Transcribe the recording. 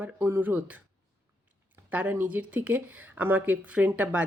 আমার অনুরোধ, তারা নিজের থেকে আমাকে ফ্রেন্ডটা বাদ।